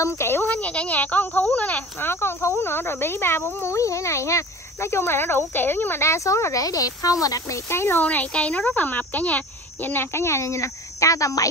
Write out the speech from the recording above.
Kiểu hết nha cả nhà, có con thú nữa nè, đó có con thú nữa, rồi bí ba bốn muối như thế này ha. Nói chung là nó đủ kiểu nhưng mà đa số là rễ đẹp không, và đặc biệt cái lô này cây nó rất là mập cả nhà. Nhìn nè cả nhà, nhìn nè, cao tầm 7.